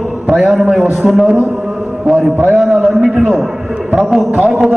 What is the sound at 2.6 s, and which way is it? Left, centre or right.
A man's voice, centre.